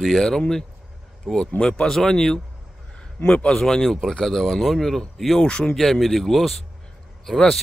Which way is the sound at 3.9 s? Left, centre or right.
Centre.